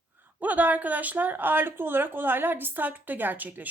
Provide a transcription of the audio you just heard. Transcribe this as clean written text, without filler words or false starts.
Burada arkadaşlar ağırlıklı olarak olaylar distal tüpte gerçekleşiyor.